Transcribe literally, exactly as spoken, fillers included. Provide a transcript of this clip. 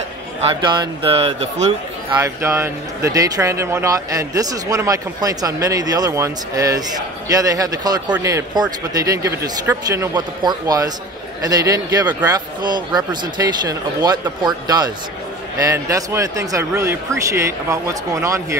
I've done the, the Fluke, I've done the Datrend and whatnot, and this is one of my complaints on many of the other ones is, yeah, they had the color coordinated ports, but they didn't give a description of what the port was, and they didn't give a graphical representation of what the port does. And that's one of the things I really appreciate about what's going on here.